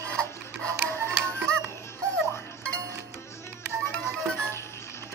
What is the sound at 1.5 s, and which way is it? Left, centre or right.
Music, centre.